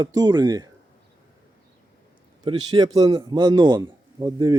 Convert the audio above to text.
Турні. Прищеплен Манон. От дивіться.